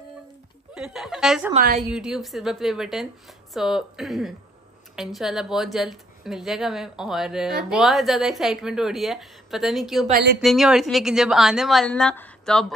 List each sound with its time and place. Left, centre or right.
0.7 s speech: centre
1.5 s speech: right
1.8 s speech: centre
10.0 s speech: right
10.4 s speech: centre